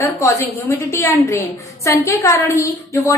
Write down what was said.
Causing humidity and rain. Sun के कारण ही जो।